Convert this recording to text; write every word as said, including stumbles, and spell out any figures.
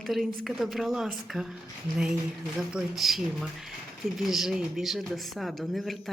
Материнська добра ласка в неї за плечима. Ти біжи, біжи до саду, не вертай.